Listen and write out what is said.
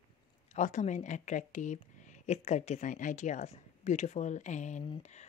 Awesome and attractive skirt design ideas. Beautiful and